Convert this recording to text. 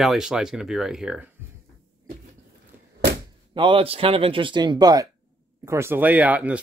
Galley slide's going to be right here. All that's kind of interesting, but of course the layout in this